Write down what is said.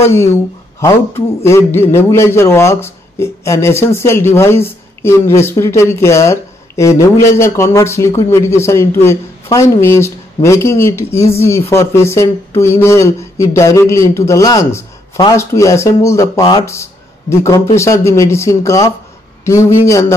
You how to a nebulizer works, an essential device in respiratory care. A nebulizer converts liquid medication into a fine mist, making it easy for patient to inhale it directly into the lungs. First, we assemble the parts, the compressor, the medicine cup, tubing and the